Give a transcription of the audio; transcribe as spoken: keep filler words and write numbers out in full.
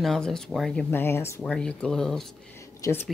Others, wear your mask, wear your gloves. Just be.